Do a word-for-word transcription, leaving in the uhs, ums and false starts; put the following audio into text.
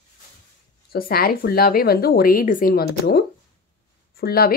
So sari ஃபுல்லாகவே வந்து ஒரே டிசைன் வந்துடும். ஃபுல்லாகவே.